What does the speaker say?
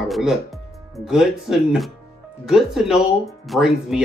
Look, good to know. Good to know brings me